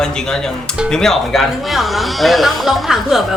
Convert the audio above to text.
จริงๆก็ยังนึกไม่ออกเหมือนกัน นึกไม่ออกเนาะ เออ ต้องลองถามเผื่อแบบ